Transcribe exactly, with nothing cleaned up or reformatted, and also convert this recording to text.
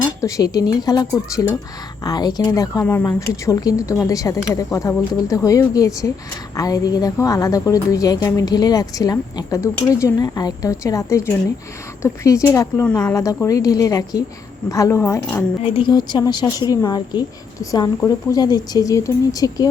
তো সেটি নিয়েই খেলা করছিল। আর এখানে দেখো আমার মাংসের ঝোল কিন্তু তোমাদের সাথে সাথে কথা বলতে বলতে হয়েও গিয়েছে। আর এদিকে দেখো আলাদা করে দুই জায়গায় আমি ঢেলে রাখছিলাম, একটা দুপুরের জন্য আর একটা হচ্ছে রাতের জন্যে। তো ফ্রিজে রাখলেও না, আলাদা করেই ঢেলে রাখি, ভালো হয়। আর এদিকে হচ্ছে আমার শাশুড়ি মা আর কি, তো স্নান করে পূজা দিচ্ছে, যেহেতু নিচে কেউ।